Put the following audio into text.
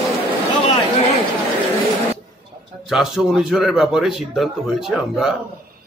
419 জনের ব্যাপারে সিদ্ধান্ত হয়েছে, আমরা